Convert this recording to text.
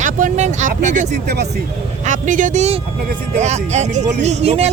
Appointment আপনি আপনাকে চিনতে পারছি। আপনি যদি আপনাকে চিনতে পারছি। আমি বলি ইমেল।